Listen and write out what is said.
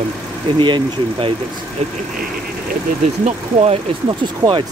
In the engine bay. It's not quiet. It's not as quiet.